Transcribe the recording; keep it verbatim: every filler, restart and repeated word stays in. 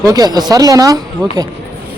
Okay, సర్లేనా? Okay.